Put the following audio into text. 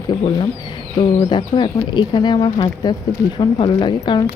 বললাম। তো দেখো এখন এখানে আমার হাঁটতে আসতে ভীষণ ভালো লাগে, কারণ।